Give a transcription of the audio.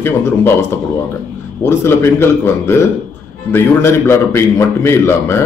வந்து ரொம்ப அவஸ்தைப்படுவாங்க. ஒரு சில பெண்களுக்கு வந்து இந்த urinary bladder pain மட்டுமே இல்லாம